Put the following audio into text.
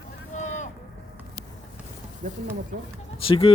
몇 분 남았어? 지금.